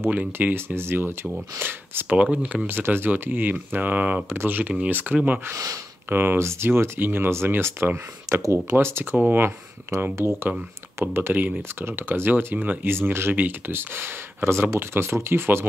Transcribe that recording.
Более интереснее сделать его с поворотниками обязательно сделать. И предложили мне из Крыма сделать именно за место такого пластикового блока под батарейный, скажем так, а сделать именно из нержавейки. То есть разработать конструктив, возможно,